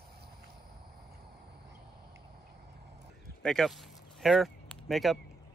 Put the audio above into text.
Makeup, hair, makeup.